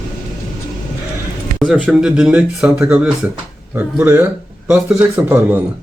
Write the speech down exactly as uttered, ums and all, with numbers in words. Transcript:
Hocam şimdi diline sen takabilirsin. Bak buraya bastıracaksın parmağını.